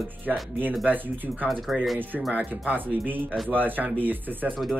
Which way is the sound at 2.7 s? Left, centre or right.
Right.